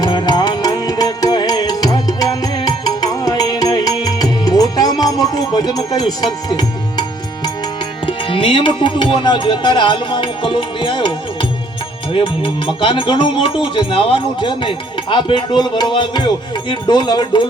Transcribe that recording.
હરાનંદ કહે સત્યને ચુકાય નહીં. મોટામાં મોટું ભજન કયું? સત્ય. નિયમ તૂટવો ના જોઈએ. અત્યારે હાલમાં હું કલોલથી આવ્યો. હવે મકાન ઘણું મોટું છે, નાવાનું છે ને. આ બે ડોલ ભરવા ગયો, એ ડોલ હવે ડોલ.